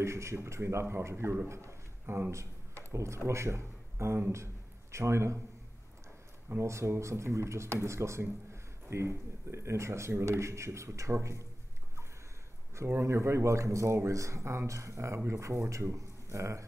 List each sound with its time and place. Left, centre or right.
0.0 s speech: right
1.5 s a sound: right
2.3 s speech: right
6.5 s speech: right
12.7 s speech: right